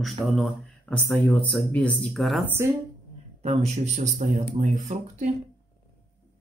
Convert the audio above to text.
Что оно остается без декорации. Там еще все стоят мои фрукты.